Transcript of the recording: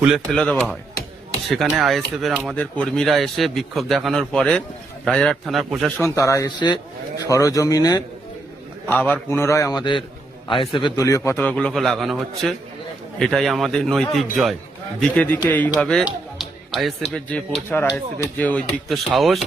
খুলে ফেলে দেওয়া হয়। সেখানে আইএসএফ এর আমাদের কর্মীরা এসে বিক্ষোভ দেখানোর পরে রাজারহাট থানার প্রশাসন তারা এসে সরজমিনে আবার পুনরায় আমাদের আইএসএফ এর দলীয় পতাকাগুলোকে লাগানো হচ্ছে। এটাই আমাদের নৈতিক জয়। দিকে দিকে এইভাবে আইএসএফ এর যে প্রচার, আইএসএফ এর যে ঐতিহ্য সাহস।